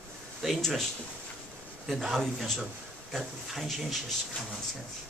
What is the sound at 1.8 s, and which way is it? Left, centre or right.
Speech, centre.